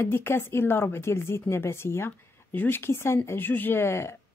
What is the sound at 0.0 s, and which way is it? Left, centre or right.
A woman's voice, left.